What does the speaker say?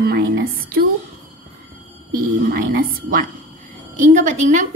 Minus 2, p minus 1. இங்கே பார்த்தீங்கன்னா.